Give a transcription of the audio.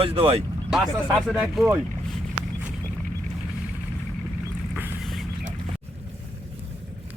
তো ভাই বাচ্চা সারছে দেখ কই।